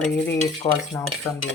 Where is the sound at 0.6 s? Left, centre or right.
Left.